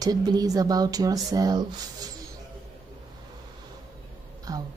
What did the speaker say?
Beliefs about yourself.